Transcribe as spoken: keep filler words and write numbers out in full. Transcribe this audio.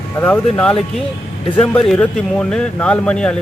அதாவது நாளைக்கு டிசம்பர் இருபத்தி மூணு நாலு மணி.